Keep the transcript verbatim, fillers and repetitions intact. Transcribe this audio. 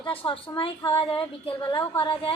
এটা সবসময় খাওয়া যাবে, বিকেলবেলাও করা যায়।